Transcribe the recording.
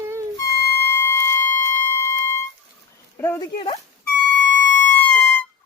എടാ ഒതുക്കിയടാ.